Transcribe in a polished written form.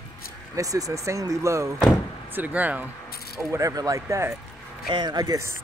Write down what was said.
And it sits insanely low to the ground or whatever like that. And I guess